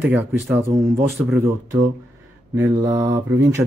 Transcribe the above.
Che ha acquistato un vostro prodotto nella provincia.